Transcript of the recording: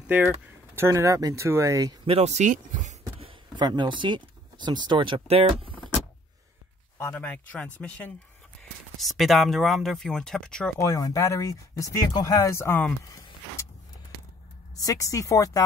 There, turn it up into a middle seat, front middle seat, some storage up there, automatic transmission, speedometer, fuel and temperature, oil and battery. This vehicle has 64,000.